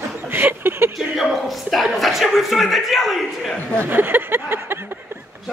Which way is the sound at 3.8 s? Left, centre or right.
Right.